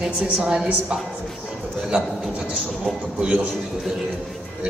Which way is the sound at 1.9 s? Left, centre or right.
Right.